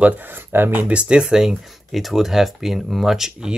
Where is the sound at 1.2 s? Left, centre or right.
Centre.